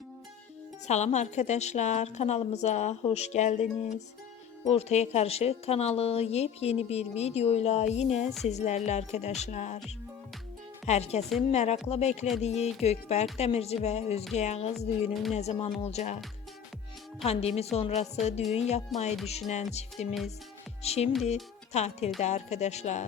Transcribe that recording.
Salam arkadaşlar, kanalımıza hoş geldiniz. Ortaya Karışık kanalı yepyeni bir videoyla yine sizlerle arkadaşlar. Herkesin merakla beklediği Gökberk Demirci ve Özge Yağız düğünü ne zaman olacak? Pandemi sonrası düğün yapmayı düşünen çiftimiz şimdi tatilde arkadaşlar.